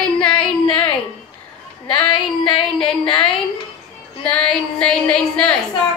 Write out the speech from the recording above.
9 9 9 9 9 9 9 9 9 9 9.